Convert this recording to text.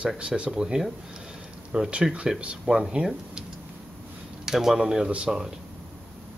Accessible here. There are two clips, one here and one on the other side.